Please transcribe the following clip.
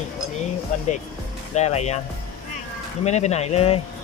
วันนี้วันเด็กได้อะไรยัง ยังไม่ได้ไปไหนเลย